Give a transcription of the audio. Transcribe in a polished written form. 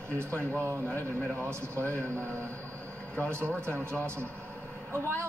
He was playing well all night and made an awesome play and got us overtime, which is awesome. A while.